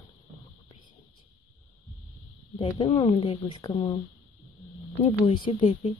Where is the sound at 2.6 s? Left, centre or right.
Left.